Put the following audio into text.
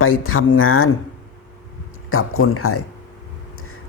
ไปทำงาน กับคนไทย